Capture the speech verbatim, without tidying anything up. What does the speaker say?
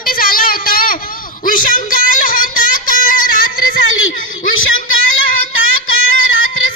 झाला होता हो. उषःकाल होता, काळ रात्र झाली. उषःकाल होता, काळ रात्र.